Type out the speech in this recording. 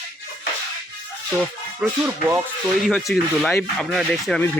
তো প্রচুর বক্স তৈরি হচ্ছে কিন্তু লাইভ আপনারা দেখছেন আমি।